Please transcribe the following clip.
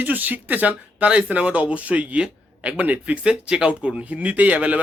কিছু শিখতে চান, তারা এই সিনেমাটা অবশ্যই গিয়ে একবার নেটফ্লিক্সে চেক আউট করুন। হিন্দিতেই অ্যাভেলেবেল।